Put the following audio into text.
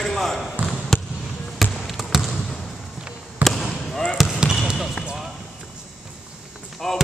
Line. All right. Fucked up squat.